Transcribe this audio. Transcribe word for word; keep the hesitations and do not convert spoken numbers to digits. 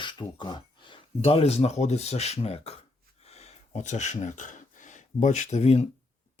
Штука. Далі знаходиться шнек. Оце шнек. Бачите, він